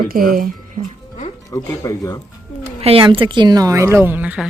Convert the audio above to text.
เค Oké, Peter. พยายามจะกินน้อยลงนะคะ